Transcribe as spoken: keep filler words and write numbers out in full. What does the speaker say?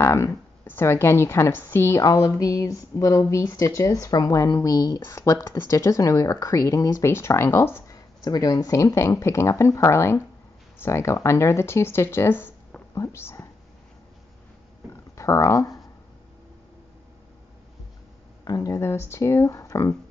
Um, so again, you kind of see all of these little V stitches from when we slipped the stitches when we were creating these base triangles. So we're doing the same thing, picking up and purling. So I go under the two stitches, whoops, purl under those two from